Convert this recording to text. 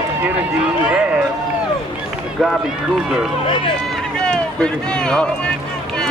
Energy he has, the Gabi Cougar finishing up.